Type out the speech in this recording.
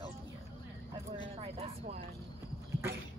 I will try that. This one.